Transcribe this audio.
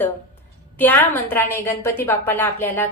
त्या मंत्राने गणपती बाप्पाला आपल्याला.